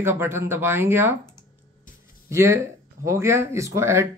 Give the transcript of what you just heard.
का बटन दबाएंगे आप, ये हो गया। इसको ऐड।